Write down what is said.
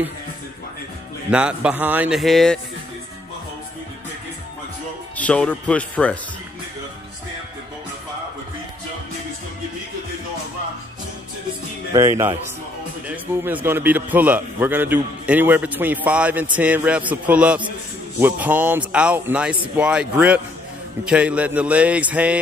Not behind the head. Shoulder push press. Very nice. Next movement is going to be the pull-up. We're going to do anywhere between 5 and 10 reps of pull-ups with palms out, nice wide grip. Okay, letting the legs hang.